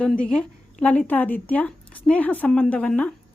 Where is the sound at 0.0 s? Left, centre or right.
Centre.